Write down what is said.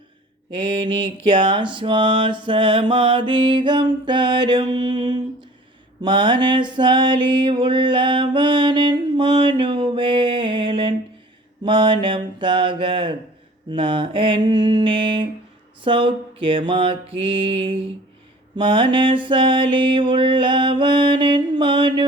എനിക്കാശ്വാസമധികം തരും. മനസ്സലിവുള്ളവനൻ മനുവേലൻ മനം തകർന്ന എന്നെ സൗഖ്യമാക്കി. മനസ്സലിവുള്ളവനൻ മനു.